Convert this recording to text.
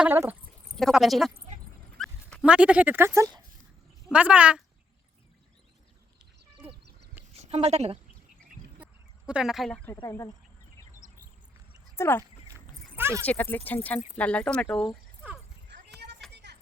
देखो आपल्याला माती इथं खेळतात का? चल बस बाळा. हंबाल टाकलं का कुत्र्यांना खायला? खायचा टाइम झाला. चल बाळा. हे शेतातले छान छान लाल लाल टोमॅटो.